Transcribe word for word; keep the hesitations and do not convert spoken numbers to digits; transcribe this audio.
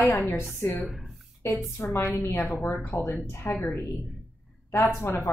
On your suit, it's reminding me of a word called integrity. That's one of our.